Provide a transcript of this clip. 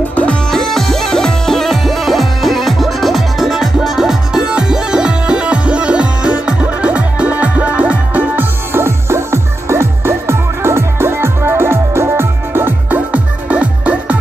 (no speech)